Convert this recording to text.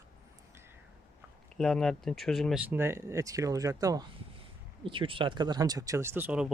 Leonard'ın çözülmesinde etkili olacaktı ama 2-3 saat kadar ancak çalıştı. Sonra.